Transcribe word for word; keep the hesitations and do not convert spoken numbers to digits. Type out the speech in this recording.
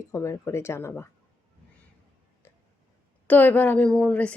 Comment করে জানাবা। তো এবার আমি মূল রেসিপি।